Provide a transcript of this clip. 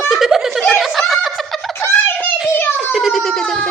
Kürşat kaybediyor.